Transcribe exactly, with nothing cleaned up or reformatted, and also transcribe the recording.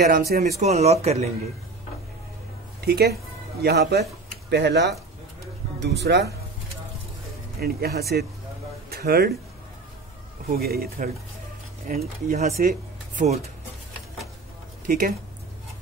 आराम से हम इसको अनलॉक कर लेंगे। ठीक है, यहाँ पर पहला, दूसरा एंड यहाँ से थर्ड हो गया, ये थर्ड, एंड यहाँ से फोर्थ। ठीक है।